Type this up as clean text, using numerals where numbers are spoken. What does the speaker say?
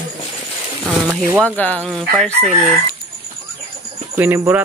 Ang mahiwaga ang parcel. Queen.